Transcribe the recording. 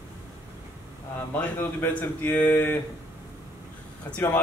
המערכת הזאת בעצם תהיה חצי מהמערכת.